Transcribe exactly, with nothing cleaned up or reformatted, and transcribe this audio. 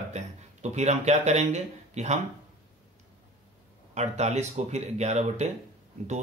करते हैं। तो फिर हम क्या करेंगे कि हम अड़तालीस को फिर ग्यारह बटे दो।